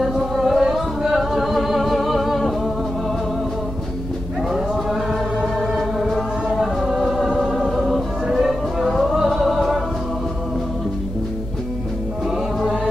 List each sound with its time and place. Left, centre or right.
0.5 s music: centre
5.9 s music: centre